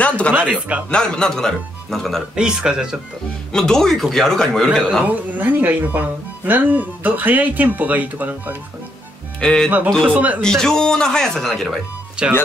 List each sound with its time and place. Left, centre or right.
0.0 s a sound: left
0.5 s speech: right
0.8 s speech: centre
2.3 s speech: centre
3.5 s speech: centre
5.0 s speech: right
9.4 s speech: centre
10.0 s speech: right
10.4 s speech: centre
12.2 s speech: centre